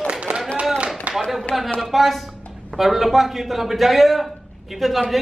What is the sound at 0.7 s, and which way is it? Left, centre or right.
Clapping, right.